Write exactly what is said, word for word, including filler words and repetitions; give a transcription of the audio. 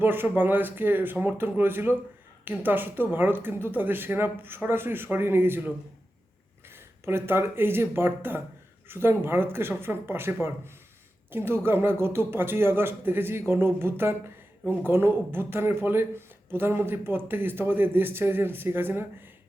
ভারতবর্ষ বাংলাদেশকে সমর্থন করেছিল, কিন্তু তা সত্ত্বেও ভারত কিন্তু তাদের সেনা সরাসরি সরিয়ে নিয়ে গেছিলো। ফলে তার এই যে বার্তা, সুতরাং ভারতকে সবসময় পাশে পাওয়ার। কিন্তু আমরা গত পাঁচই আগস্ট দেখেছি গণ অভ্যুত্থান, এবং গণ অভ্যুত্থানের ফলে প্রধানমন্ত্রীর পদ থেকে ইস্তফা দিয়ে দেশ ছেড়েছেন শেখ হাসিনা।